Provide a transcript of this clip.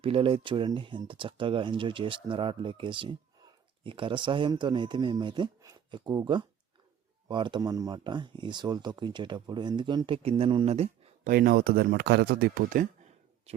పిల్లలు అయితే చూడండి ఎంత చక్కగా ఎంజాయ్ చేస్తున్నారు ఆటలు ఎక్కేసి. ఈ కర్ర సహాయంతోనైతే మేమైతే ఎక్కువగా వాడతాం అన్నమాట ఈ సోల్ తొక్కించేటప్పుడు. ఎందుకంటే కిందన ఉన్నది పైన అవుతుంది అనమాట కర్రతో తిప్పితే.